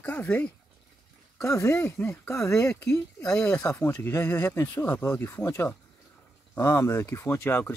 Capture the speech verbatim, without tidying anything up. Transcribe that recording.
Cavei. Cavei, né? Cavei aqui. Aí essa fonte aqui, já, já pensou, rapaz? Que fonte, ó. Ah, meu, que fonte de água.